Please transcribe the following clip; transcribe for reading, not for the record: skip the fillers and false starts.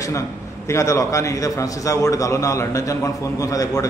इलेक्शनाक थिंगा त्या लोकांनी कितें फ्रांसिसाक वोट घालूना, लंडनच्यान कोण फोन करून सांगता वोट.